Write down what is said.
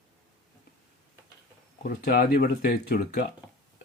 കുറച്ച് ആദ്യം ഇവിടെ തേച്ച് കൊടുക്കുക.